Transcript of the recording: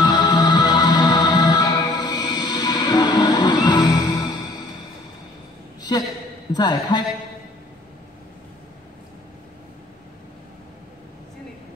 现在开。